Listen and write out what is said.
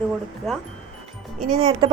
കൊടുക്കുക. ഇനി നേരത്തെ